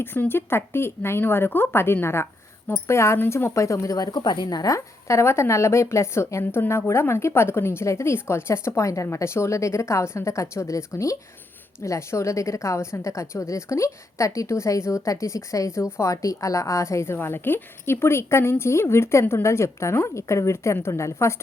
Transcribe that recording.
నుంచి 39 వరకు 10.5, 36 నుంచి 39 వరకు 10.5, తర్వాత 40 ప్లస్ ఎంత ఉన్నా కూడా మనకి 11 ఇంచులు అయితే తీసుకోవాలి. చెస్ట్ పాయింట్ అనమాట. షోల్డర్ దగ్గర కావాల్సినంత ఖర్చు వదిలేసుకుని, ఇలా షోల్డర్ దగ్గర కావాల్సినంత ఖర్చు వదిలేసుకుని 32 size, 36 size, 40 అలా ఆ సైజు వాళ్ళకి. ఇప్పుడు ఇక్కడ నుంచి విడత ఎంత ఉండాలో చెప్తాను. ఇక్కడ విడత ఎంత ఉండాలి ఫస్ట్.